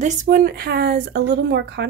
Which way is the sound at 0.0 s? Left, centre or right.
Right.